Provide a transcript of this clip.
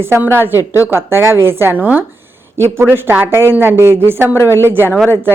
డిసెంబరాల చెట్టు కొత్తగా వేశాను, ఇప్పుడు స్టార్ట్ అయిందండి. డిసెంబర్ వెళ్ళి జనవరి.